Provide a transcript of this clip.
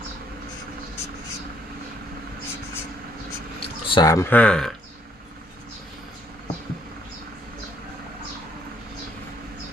35